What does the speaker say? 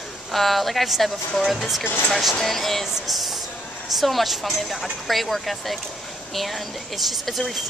Like I've said before, this group of freshmen is so much fun. They've got a great work ethic, and it's a